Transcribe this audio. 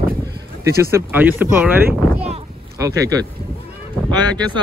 Did you sip? Are you sip already? Yeah. Okay, good. All right, I guess.